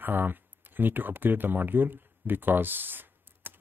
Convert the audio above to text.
Need to upgrade the module because